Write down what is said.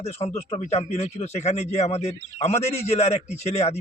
সন্তোষ trophy champion হয়েছিল, সেখানে যে আমাদেরই জেলার একটি ছেলে আদি।